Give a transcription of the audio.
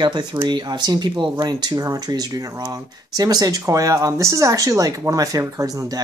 Gotta play 3. I've seen people running 2 Hermitrees are doing it wrong. Same with Sagequoia. This is actually like one of my favorite cards in the deck.